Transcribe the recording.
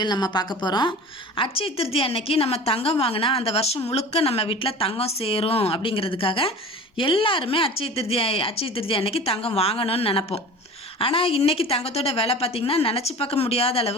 நம்ம பார்க்க போகிறோம். அட்சய திருதி அன்னைக்கு நம்ம தங்கம் வாங்கினா அந்த வருஷம் முழுக்க நம்ம வீட்டில் தங்கம் சேரும் அப்படிங்கிறதுக்காக எல்லாருமே அட்சய திருதி அன்னைக்கு தங்கம் வாங்கணும்னு நினப்போம். ஆனால் இன்றைக்கி தங்கத்தோட விலை பார்த்திங்கன்னா நினச்சி பார்க்க முடியாத அளவு.